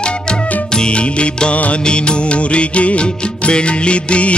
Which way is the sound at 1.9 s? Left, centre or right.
Left.